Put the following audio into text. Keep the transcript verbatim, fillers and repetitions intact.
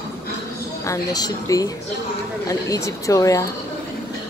And there should be an Egyptoria.